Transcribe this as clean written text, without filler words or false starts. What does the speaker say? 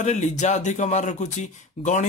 ଲିଜା ଅଧିକ ମାର୍କ ରଖୁଛି। ଗଣିତ।